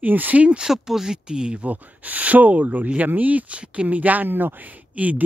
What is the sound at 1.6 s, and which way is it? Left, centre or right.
Speech, right.